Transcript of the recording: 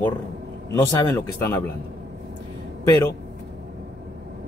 No saben lo que están hablando. Pero